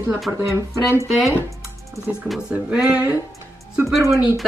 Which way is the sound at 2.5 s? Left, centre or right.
Centre.